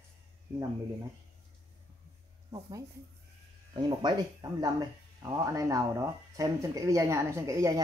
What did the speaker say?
95 mm. Một mấy thôi. Coi như một mấy đi, 85 đi. Đó, anh em nào đó xem kỹ video nha, anh em xem kỹ video nha.